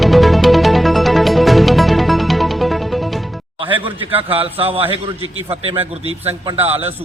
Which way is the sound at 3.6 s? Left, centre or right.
Right.